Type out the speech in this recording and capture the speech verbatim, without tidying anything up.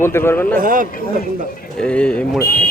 বলতে পারবেন না? এই এই মোড়ে।